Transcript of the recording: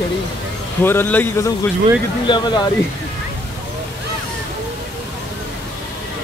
और अल्लाह की कसम खुशबुएं कितनी लेवल आ रही है।